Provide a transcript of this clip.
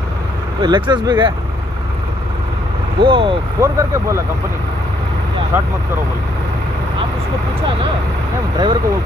Lexus भी गया, वो फोन करके बोला कंपनी स्टार्ट मत करो बोले। आप उसको पूछा ना? नहीं, ड्राइवर को।